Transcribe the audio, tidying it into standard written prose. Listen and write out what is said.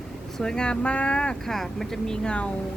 สวยงามมากค่ะ มันจะมีเงา